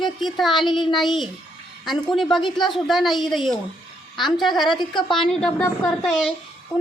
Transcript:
व्यक्ती इथं आलेली नाही आणि कुणी बघितलं सुद्धा नाही इथं येऊन. आमच्या घरात इतकं पाणी डबडब करतं आहे.